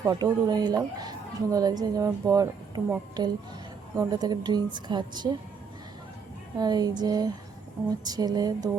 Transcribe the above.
ফটোও তুলে নিলাম, সুন্দর লাগছে। এই যে আমার বর একটু মকটেল কাউন্টার থেকে ড্রিঙ্কস খাচ্ছে। আর এই যে আমার ছেলে দৌড়।